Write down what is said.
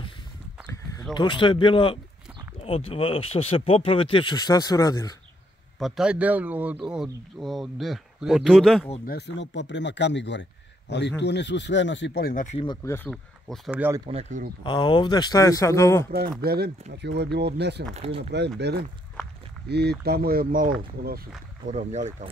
To što je bilo, što se poplave tiče, šta su radili? Pa taj del od Od tuda? Odneseno pa prema Kami gore. Ali tu nisu sve nasipali, znači ima gde su ostavljali po nekoj rupu. A ovde šta je sad ovo? Tu je napravljen bedem, znači ovo je bilo odneseno, tu je napravljen bedem i tamo je malo, ono su poravnjali tamo.